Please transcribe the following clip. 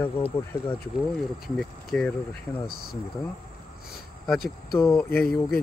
작업을 해가지고 이렇게 몇 개를 해놨습니다. 아직도 예, 요게.